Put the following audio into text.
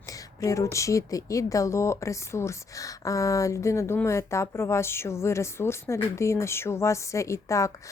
Приручити і дало ресурс. Людина думає про вас, що ви ресурсна людина, що у вас все і так.